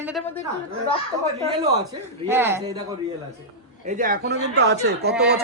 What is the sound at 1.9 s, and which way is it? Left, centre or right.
Speech, centre.